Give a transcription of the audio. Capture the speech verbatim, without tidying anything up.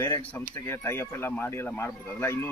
ಬೇರೆ ಸಂಸ್ಥೆಗೆ tie up ಎಲ್ಲ ಮಾಡಿ ಎಲ್ಲ ಮಾಡ್ಬೋದು. ಅದೆಲ್ಲ ಇನ್ನೂ.